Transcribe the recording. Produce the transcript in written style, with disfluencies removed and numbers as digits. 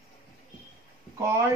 Called.